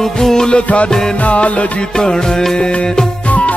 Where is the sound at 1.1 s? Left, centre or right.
Left.